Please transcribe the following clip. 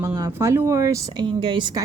Mga followers. Ayan guys.